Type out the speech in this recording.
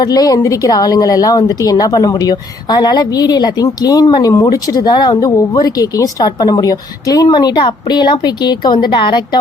எந்திரிக்கிற ஆளுங்களெல்லாம் வந்துட்டு என்ன பண்ண முடியும்? அதனால வீடு எல்லாத்தையும் க்ளீன் பண்ணி முடிச்சுட்டு தான் நான் வந்து ஒவ்வொரு கேக்கையும் ஸ்டார்ட் பண்ண முடியும். க்ளீன் பண்ணிட்டு அப்படியெல்லாம் போய் கேக்கை வந்து டேரெக்டாக.